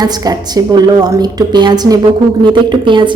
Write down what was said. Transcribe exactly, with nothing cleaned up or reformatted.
পেঁয়াজ কাটছে, বললো আমি একটু পেঁয়াজ নেবো, ঘুগনিতে একটু পেঁয়াজ।